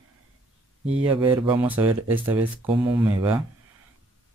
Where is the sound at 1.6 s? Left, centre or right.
Centre.